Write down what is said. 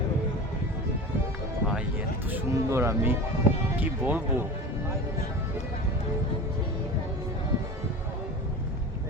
ভাই এত সুন্দর, আমি কি বলবো।